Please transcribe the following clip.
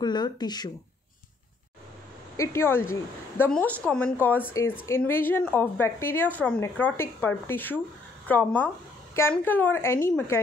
Tissue. Etiology. The most common cause is invasion of bacteria from necrotic pulp tissue, trauma, chemical or any mechanical.